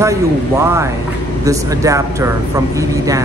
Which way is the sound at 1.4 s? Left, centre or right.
Centre.